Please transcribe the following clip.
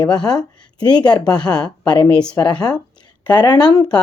శ్రీగర్భః పరమేశ్వరః కరణం.